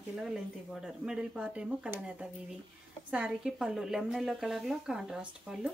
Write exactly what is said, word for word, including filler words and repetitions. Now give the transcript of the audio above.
ఇలా length border, middle part ఏమో కలనేత weaving. శారీకి పళ్ళు లెమన్ ఎల్లో కలర్లో కాంట్రాస్ట్ పళ్ళు.